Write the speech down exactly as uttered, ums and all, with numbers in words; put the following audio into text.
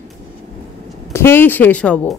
খেয়েই শেষ হব।